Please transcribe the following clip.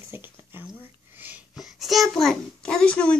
Like an hour. Step 1. Gather snowman.